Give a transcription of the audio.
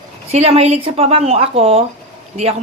Sila mahilig sa pabango, ako, hindi ako.